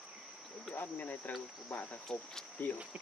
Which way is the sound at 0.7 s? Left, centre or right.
Left.